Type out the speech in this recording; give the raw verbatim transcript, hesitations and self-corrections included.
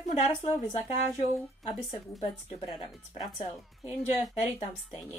Mu Dursleyovi zakážou, aby se vůbec do Bradavic vracel. Jenže Harry tam stejně.